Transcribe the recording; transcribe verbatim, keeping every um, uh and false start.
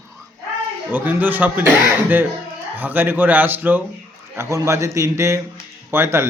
ও কিন্তু সব কিছু এতে হকারি করে আসলো। এখন বাজে তিনটে পঁয়তাল্লিশ।